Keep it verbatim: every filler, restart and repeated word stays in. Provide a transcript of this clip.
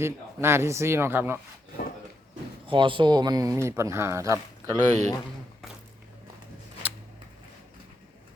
หน้าที่ซี่เนาะครับเนาะ คอโซ่มันมีปัญหาครับ ก็เลย